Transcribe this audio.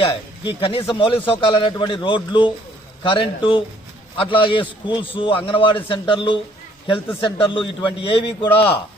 ఈ కనీస మౌలిక సౌకర్యాలైనటువంటి రోడ్లు, కరెంటు, అట్లాగే స్కూల్స్, అంగన్వాడీ సెంటర్లు, హెల్త్ సెంటర్లు ఇటువంటి ఏవి కూడా.